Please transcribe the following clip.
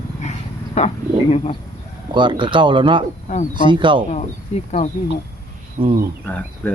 กอดกับเก้าแล้วเนาะ 49 49 46 เร